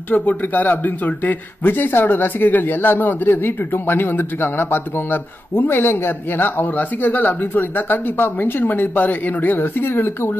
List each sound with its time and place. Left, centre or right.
0.1 s a man's voice: left